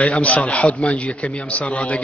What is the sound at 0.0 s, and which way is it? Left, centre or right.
A man's voice, left.